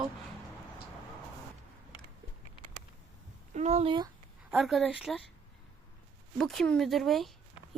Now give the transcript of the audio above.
Ne oluyor arkadaşlar? Bu kim müdür bey?